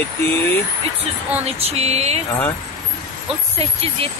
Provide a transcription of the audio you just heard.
7 312 Aha. 38.